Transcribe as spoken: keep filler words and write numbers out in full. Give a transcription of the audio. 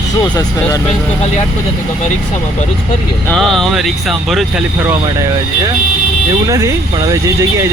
શું suspense? Suspense તો ખાલી આટલું જ હતું કે અમે રિક્ષામાં ભરૂચ ફરીએ. હા, અમે રિક્ષામાં ભરૂચ ખાલી ફરવા માટે આવ્યા છીએ. એવું નથી, પણ હવે જે જગ્યાએ.